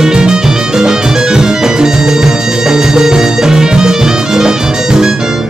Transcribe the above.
(no speech)